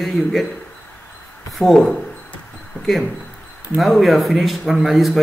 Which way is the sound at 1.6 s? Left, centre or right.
Centre.